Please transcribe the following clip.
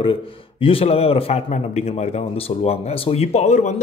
யூஸ்வலாகவே அவர் fatman அப்படிங்கிற மாதிரி தான் வந்து சொல்லுவாங்க. ஸோ இப்போ அவர் வந்து